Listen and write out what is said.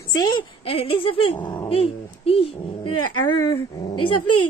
See? Lisa Flea. Lisa Flea.